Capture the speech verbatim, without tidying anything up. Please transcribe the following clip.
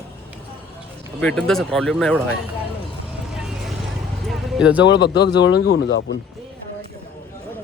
भेटून तसं प्रॉब्लेम नाही एवढा काय. इथं जवळ बघतो, जवळ घेऊन जाऊ आपण.